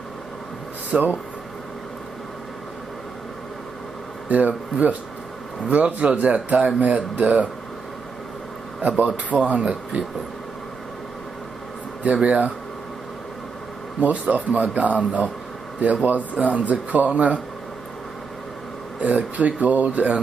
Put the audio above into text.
So, Virgil that time had about 400 people. There were, most of them are gone now. There was on the corner, Creek Road.